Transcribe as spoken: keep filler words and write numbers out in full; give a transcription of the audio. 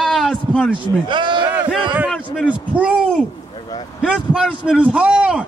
God's punishment. His punishment is cruel. His punishment is hard.